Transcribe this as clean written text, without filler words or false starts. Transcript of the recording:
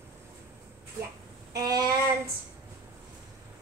Yeah. And.